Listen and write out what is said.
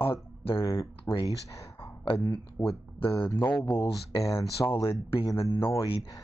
other race, and with the nobles and Solid being annoyed.